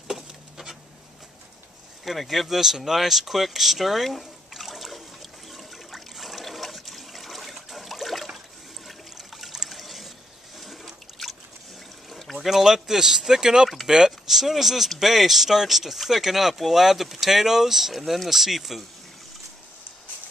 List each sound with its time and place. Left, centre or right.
0.1 s a sound: centre
2.0 s a sound: centre
9.5 s trickle: centre
9.8 s boat: centre
10.6 s liquid: centre
12.1 s pour: centre
12.4 s speech: centre